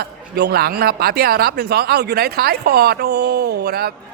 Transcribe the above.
โยงหลังนะครับป๋าเตี้ยรับ1-2เอ้าอยู่ในท้ายคอร์ดโอ้นะครับ